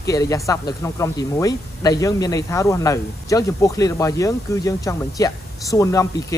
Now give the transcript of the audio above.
កិរិយាសព្ទនៅក្នុងក្រុមទី1ដែលយើងមានន័យថារស់នៅ។អញ្ចឹងចំពោះឃ្លារបស់យើងគឺយើងចង់បញ្ជាក់សួរនាំពីគេ។